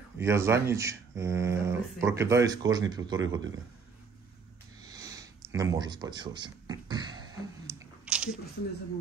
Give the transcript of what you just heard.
Я за ніч прокидаюсь кожні 1,5 години. Не можу спати зовсім. Ти просто не забув.